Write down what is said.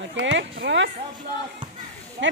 Okey, Ros.